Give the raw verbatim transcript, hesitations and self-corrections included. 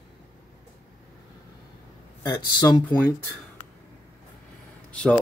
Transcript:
at some point. So.